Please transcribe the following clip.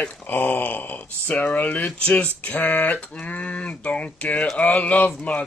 Oh, Sarah Leach's cake. Donkey, I love my